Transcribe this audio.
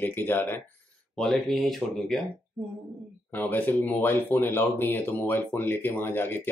लेके जा रहे हैं। वॉलेट भी यहीं छोड़ दूँ क्या? हाँ, वैसे भी mobile phone allowed नहीं है, तो मोबाइल फ़ोन लेके वहाँ जाके क्या।